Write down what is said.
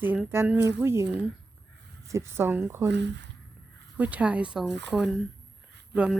ศีลกันมีผู้หญิง 12 คน ผู้ชาย2 คน รวม